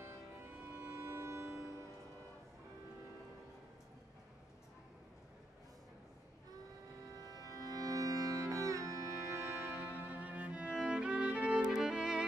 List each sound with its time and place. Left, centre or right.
0.0 s music: right
7.2 s music: right
9.9 s music: right